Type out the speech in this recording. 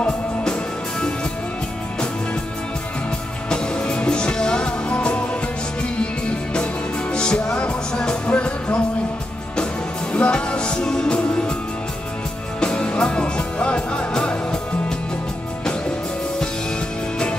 Siamo destini, siamo sempre noi, lassù. Vamos, vai, vai, vai.